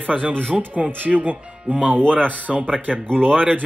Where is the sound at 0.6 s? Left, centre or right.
Right.